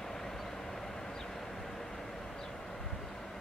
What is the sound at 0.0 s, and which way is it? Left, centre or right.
Vehicle, centre.